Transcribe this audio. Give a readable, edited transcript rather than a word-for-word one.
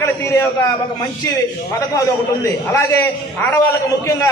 తీరే ఒక మంచి పథకం అది ఒకటి ఉంది. అలాగే ఆడవాళ్ళకి ముఖ్యంగా.